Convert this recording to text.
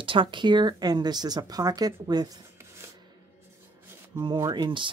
Tuck here, and this is a pocket with more inside.